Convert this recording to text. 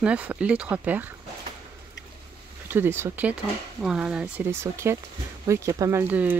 9, les trois paires. Plutôt des socquettes, hein. Voilà, là, c'est les socquettes. Vous voyez qu'il y a pas mal de